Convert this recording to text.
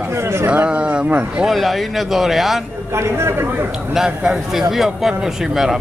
Α, μάλιστα. Όλα είναι δωρεάν. Να ευχαριστηθεί ο κόσμος σήμερα.